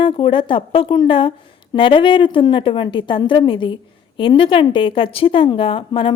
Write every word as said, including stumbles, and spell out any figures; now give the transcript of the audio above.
కూడా తప్పకుండా నెరవేరుతున్నటువంటి తంత్రం ఇది. ఎందుకంటే ఖచ్చితంగా మనం.